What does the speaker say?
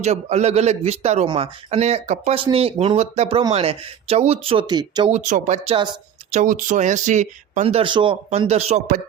મુજબ અલગ અલગ વિસ્તારોમાં અને કપાસની ગુણવત્તા પ્રમાણે 1400થી 1450, 1480, 1500, 1550.